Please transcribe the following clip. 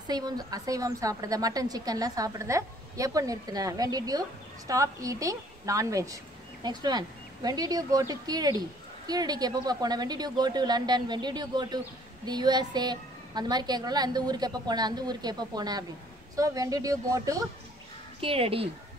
அசைவம் சாப்பிட்றத, மட்டன் சிக்கன்லாம் சாப்பிட்றத எப்போ நிறுத்தின? When did you stop eating non-veg? Next one, when did you go to Keezhadi? கீழடிக்கு எப்போ போனேன்? When did you go to London? When did you go to the USA? அந்த மாதிரி கேட்குறோம்ல, அந்த ஊருக்கு எப்போ போனேன், அந்த ஊருக்கு எப்போ போனேன் அப்படின்னு. So when did you go to Keezhadi?